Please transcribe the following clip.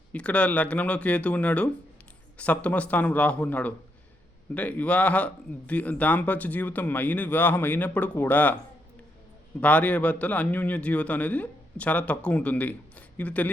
ఇక్కడ లగ్నంలో కేతు ఉన్నాడు, సప్తమ స్థానం రాహు ఉన్నాడు. అంటే వివాహ దాంపత్య జీవితం వివాహం అయినప్పుడు కూడా భార్యాభర్తల అన్యోన్య జీవితం అనేది చాలా తక్కువ ఉంటుంది. ఇది.